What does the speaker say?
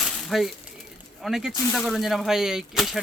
ভাই অনেকে চিন্তা করবেন যে না ভাই এই শাড়ি।